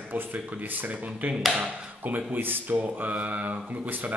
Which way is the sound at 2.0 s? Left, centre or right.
Right.